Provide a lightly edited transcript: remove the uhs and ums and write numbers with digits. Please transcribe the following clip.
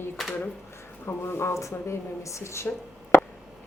Yıkıyorum. Hamurun altına değmemesi için.